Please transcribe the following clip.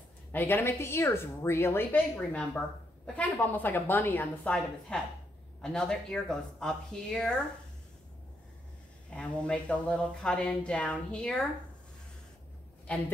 Now you got to make the ears really big, remember. They're kind of almost like a bunny on the side of his head. Another ear goes up here. And we'll make the little cut in down here. And